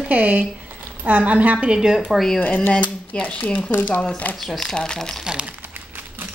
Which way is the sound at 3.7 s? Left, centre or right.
Left.